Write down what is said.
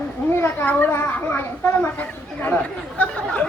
ಸುಮ್ಮನಿರಕ್ಕ ಅವಳ ಅವ ಎಂತೆಲ್ಲ ಮಾತಾಡ್ತಿರ್ತಾನೆ.